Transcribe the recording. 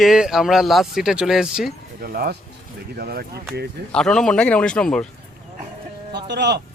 আমরা লাস্ট সিটে চলে এসেছি। এটা লাস্ট, দেখি দাদারা কি পেয়েছে। 18 নম্বর নাকি না 19 নম্বর? 17।